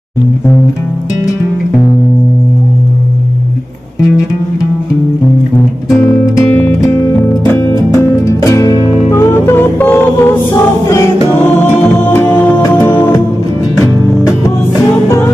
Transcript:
Todo povo sofredor, o seu